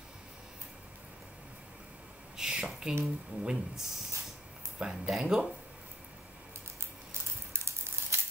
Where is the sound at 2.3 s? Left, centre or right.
Centre.